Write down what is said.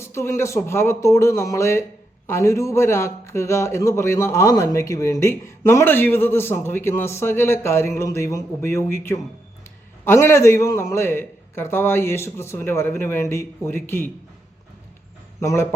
ക്രിസ്തുവിന്റെ സ്വഭാവത്തോട് നമ്മളെ അനുരൂപരാക്കുക എന്ന് പറയുന്ന ആ നന്മയ്ക്ക് വേണ്ടി നമ്മുടെ ജീവിതത്തിൽ സംഭവിക്കുന്ന സകല കാര്യങ്ങളും ദൈവം ഉപയോഗിക്കും. അങ്ങനെ ദൈവം നമ്മളെ കർത്താവായ യേശു ക്രിസ്തുവിന്റെ വരവിന് വേണ്ടി ഒരുക്കി നമ്മളെ.